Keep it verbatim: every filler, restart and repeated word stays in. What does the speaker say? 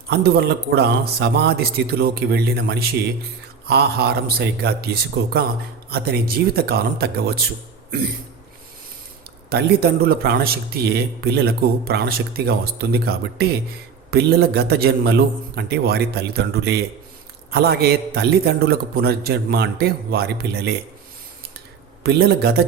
అందువల్ల కూడా సమాధి స్థితిలోకి వెళ్ళిన మనిషి ఆహారం సరిగ్గా తీసుకోక అతని జీవితకాలం తగ్గవచ్చు. తల్లిదండ్రుల ప్రాణశక్తియే పిల్లలకు ప్రాణశక్తిగా వస్తుంది కాబట్టి పిల్లల గత జన్మలు అంటే వారి తల్లిదండ్రులే. అలాగే తల్లిదండ్రులకు పునర్జన్మ అంటే వారి పిల్లలే. పిల్లల గత